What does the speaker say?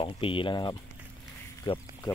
2 ปีแล้วนะครับ เกือบ